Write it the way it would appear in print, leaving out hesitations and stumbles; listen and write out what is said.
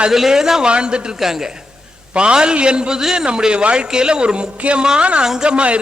அதிலே தான் வாழ்ந்துட்டு இருக்காங்க. பால் என்பது நம்முடைய வாழ்க்கையில ஒரு முக்கியமான அங்கமா.